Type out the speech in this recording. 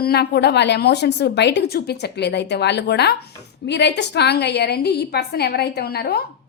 ఉన్నా కూడా వాళ్ళ ఎమోషన్స్ బయటకు చూపించట్లేదు. అయితే వాళ్ళు కూడా మీరైతే స్ట్రాంగ్ అయ్యారండి. ఈ పర్సన్ ఎవరైతే ఉన్నారో.